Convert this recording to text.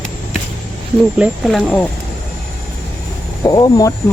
ลูกเล็กกำลังออก โอ้มด